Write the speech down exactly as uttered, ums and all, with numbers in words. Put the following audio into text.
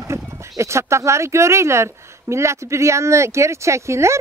E, çatlakları görüyorlar. Milleti bir yanını geri çekiyorlar.